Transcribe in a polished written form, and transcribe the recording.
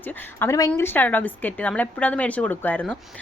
അവന് ഭയങ്കര ഇഷ്ടമാണ് കേട്ടോ ബിസ്ക്കറ്റ്. നമ്മളെപ്പോഴും അത് മേടിച്ച് കൊടുക്കുമായിരുന്നു.